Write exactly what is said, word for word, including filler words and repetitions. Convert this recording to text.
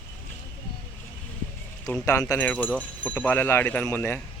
ತುಂಟ ಅಂತಲೇ ಹೇಳ್ಬೋದು. ಫುಟ್ಬಾಲೆಲ್ಲ ಆಡಿದ್ದಾನೆ ಮೊನ್ನೆ.